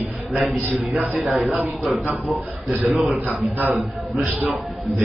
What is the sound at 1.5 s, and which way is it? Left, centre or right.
Speech, right.